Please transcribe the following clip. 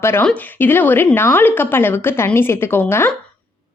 அப்புறம் இதில் ஒரு 4 கப் அளவுக்கு தண்ணி சேர்த்துக்கோங்க.